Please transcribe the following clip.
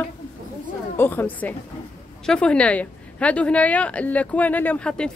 و50. شوفوا هنايا هادو هنايا الكوانه اللي هم حاطين.